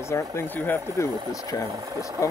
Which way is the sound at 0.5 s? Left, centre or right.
Left.